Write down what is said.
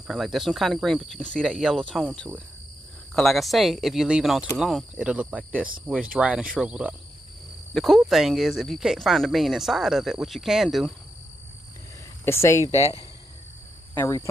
Like this one kind of green, but you can see that yellow tone to it. Because like I say, if you leave it on too long, it'll look like this, where it's dried and shriveled up. The cool thing is, if you can't find the bean inside of it, what you can do is save that and replant.